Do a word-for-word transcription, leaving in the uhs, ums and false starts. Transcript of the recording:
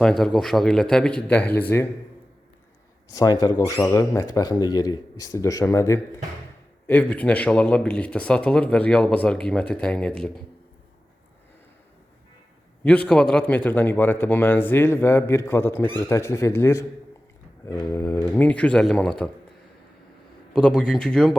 Sanitar qovşağı ilə təbii ki, dəhlizi, sanitar qovşağı, mətbəxin də yeri isti döşəmədir. Ev bütün əşyalarla birlikdə satılır və real bazar qiyməti təyin edilib. yüz kvadrat metrdən ibarətdir bu mənzil və bir kvadrat metr təklif edilir min iki yüz əlli manata. Bu da bugünkü gün.